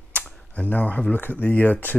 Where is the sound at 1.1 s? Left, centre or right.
Left.